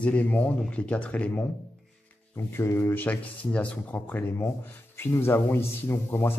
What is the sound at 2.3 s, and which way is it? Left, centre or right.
Speech, left.